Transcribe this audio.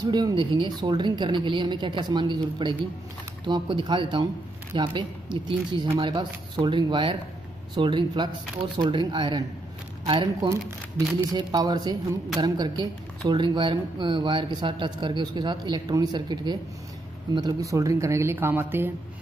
इस वीडियो में देखेंगे सोल्डरिंग करने के लिए हमें क्या क्या सामान की ज़रूरत पड़ेगी। तो मैं आपको दिखा देता हूँ। यहाँ पे ये तीन चीज़ है हमारे पास, soldering wire, soldering flux और soldering iron. Iron को हम बिजली से, पावर से हम गर्म करके सोल्डरिंग वायर के साथ टच करके उसके साथ इलेक्ट्रॉनिक सर्किट के मतलब कि सोल्डरिंग करने के लिए काम आते हैं।